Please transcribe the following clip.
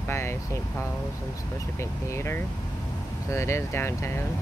By St. Paul's and Scotiabank Theatre. So it is downtown.